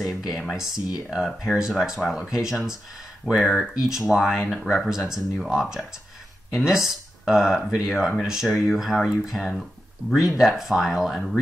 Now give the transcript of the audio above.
Savegame, I see pairs of XY locations where each line represents a new object. In this video, I'm going to show you how you can read that file and